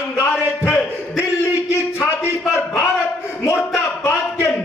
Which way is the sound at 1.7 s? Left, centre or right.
Left.